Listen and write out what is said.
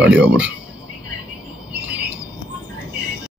ଗାଡ଼ି ଉପରେ।